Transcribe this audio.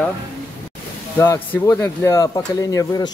Так, сегодня для поколения выросших.